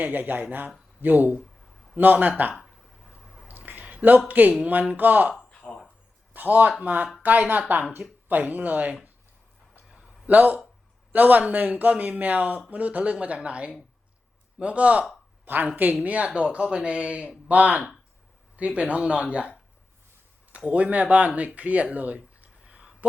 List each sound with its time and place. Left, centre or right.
0.0 s speech: right
3.2 s a sound: centre
3.7 s a sound: right
4.3 s speech: right
5.5 s a sound: left
6.3 s speech: right
10.2 s speech: right
15.4 s speech: right
20.7 s speech: right